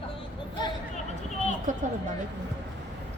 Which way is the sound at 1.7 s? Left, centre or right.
Right.